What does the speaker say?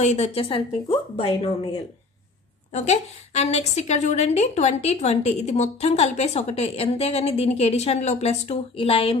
ఇది వచ్చేసరికి మీకు binomial. Okay, and next ఇక్కడ చూడండి 20 20, ఇది మొత్తం కలిపేసి ఒకటే, అంతేగాని దీనికి ఎడిషన్లో +2 ఇలా ఏం.